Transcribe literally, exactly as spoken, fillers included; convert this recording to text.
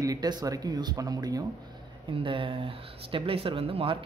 Litres வரைக்கும் use பண்ண முடியும். இந்த ஸ்டெபிளைசர் வந்து மார்க்கெட்.